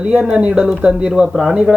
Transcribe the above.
ಬಲಿಯನ್ನ ನೀಡಲು ತಂದಿರುವ ಪ್ರಾಣಿಗಳ.